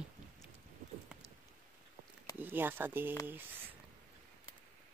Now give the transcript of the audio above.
いい朝です。